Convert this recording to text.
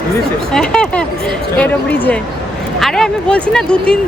এরো ব্রিজে। আরে আমি বলছি না 2-3।